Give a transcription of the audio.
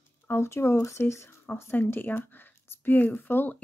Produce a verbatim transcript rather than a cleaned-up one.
Hold your horses, I'll send it you. It's beautiful.